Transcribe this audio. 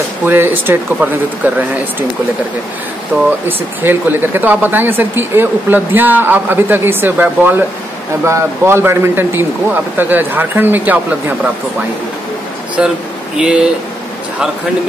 पूरे स्टेट को प्रतिनिधित्व कर रहे हैं इस टीम को लेकर के, तो इस खेल को लेकर के, तो आप बताएंगे सर कि ये उपलब्धियां आप अभी तक इस ball badminton team को अब तक झारखंड में क्या उपलब्धियां प्राप्त हो पाई हैं? सर, ये झारखंड।